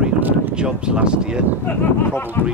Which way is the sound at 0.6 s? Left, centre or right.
Centre.